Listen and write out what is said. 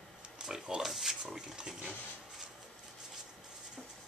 Wait, hold on before we continue.